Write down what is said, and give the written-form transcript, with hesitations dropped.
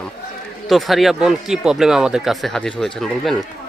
তো ফারিয়া বোন, কি প্রবলেমে আমাদের কাছে হাজির হয়েছেন বলবেন?